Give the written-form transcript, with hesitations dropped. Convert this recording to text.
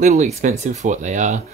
Little expensive for what they are.